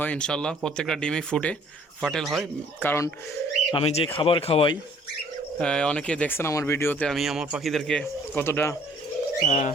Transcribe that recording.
ইনশাল্লাহ প্রত্যেকটা ডিমই ফুটে ফাটেল হয়, কারণ আমি যে খাবার খাওয়াই, অনেকে দেখছেন আমার ভিডিওতে আমি আমার পাখিদেরকে কতটা।